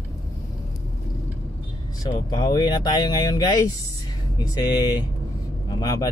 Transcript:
So pauwi na tayo ngayon guys, kasi mamaba.